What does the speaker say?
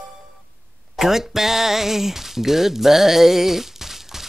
Goodbye. Goodbye.